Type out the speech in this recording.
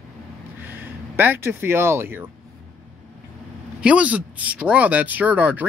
Back to Fiala here. He was the straw that stirred our